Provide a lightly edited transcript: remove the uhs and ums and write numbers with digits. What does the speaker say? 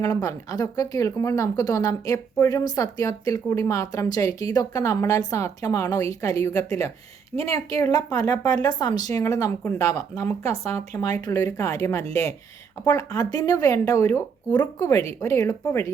പറഞ്ഞു. അതൊക്കെ കേൾക്കുമ്പോൾ നമുക്ക് തോന്നാം എപ്പോഴും സത്യത്തിൽ കൂടി മാത്രം ചരിക്കുക, ഇതൊക്കെ നമ്മളാൽ സാധ്യമാണോ ഈ കലിയുഗത്തിൽ? ഇങ്ങനെയൊക്കെയുള്ള പല പല സംശയങ്ങൾ നമുക്കുണ്ടാവാം. നമുക്ക് അസാധ്യമായിട്ടുള്ളൊരു കാര്യമല്ലേ? അപ്പോൾ അതിന് വേണ്ട ഒരു കുറുക്കു വഴി, ഒരു എളുപ്പ വഴി.